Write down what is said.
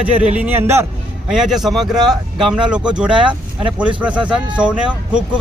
જે રેલીની અંદર અહીંયા જે સમગ્ર ગામના લોકો જોડાયા અને પોલીસ પ્રશાસન સૌને ખૂબ ખૂબ.